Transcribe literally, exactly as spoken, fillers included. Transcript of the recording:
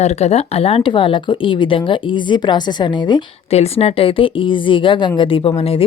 కదా, అలాంటి వాళ్ళకు ఈ విధంగా ఈజీ ప్రాసెస్ అనేది తెలిసినట్టయితే ఈజీగా గంగ దీపం అనేది.